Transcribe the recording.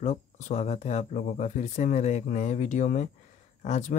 लोग, स्वागत है आप लोगों का फिर से मेरे एक नए वीडियो में। आज मैं